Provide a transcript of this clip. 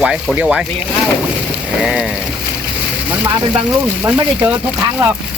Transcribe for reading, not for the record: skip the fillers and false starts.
ไหวคนเดียวไหว เสียงเอา แหม มันมาเป็นบางรุ่น มันไม่ได้เจอทุกครั้งหรอก